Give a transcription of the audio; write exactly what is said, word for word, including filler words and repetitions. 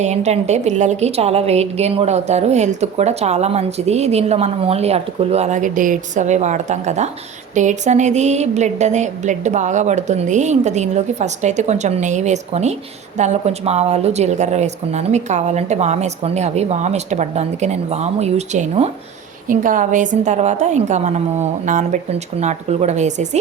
ఏంటంటే పిల్లలకి చాలా వెయిట్ గెయిన్ కూడా అవుతారు, హెల్త్కి కూడా చాలా మంచిది. దీనిలో మనం ఓన్లీ అటుకులు అలాగే డేట్స్ అవి వాడతాం కదా. డేట్స్ అనేది బ్లడ్ అనే బ్లడ్ బాగా పడుతుంది. ఇంకా దీనిలోకి ఫస్ట్ అయితే కొంచెం నెయ్యి వేసుకొని దానిలో కొంచెం ఆవాలు, జీలకర్ర వేసుకున్నాను. మీకు కావాలంటే వాము వేసుకోండి. అవి వాము ఇష్టపడ్డాను, అందుకే నేను వాము యూజ్ చేయను. ఇంకా వేసిన తర్వాత ఇంకా మనము నానబెట్టి ఉంచుకున్న అటుకులు కూడా వేసేసి.